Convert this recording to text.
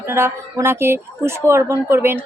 আপনারা ওনাকে পুষ্প অর্পণ করবেন।